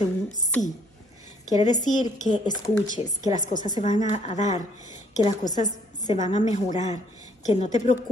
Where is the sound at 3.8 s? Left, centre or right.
Left.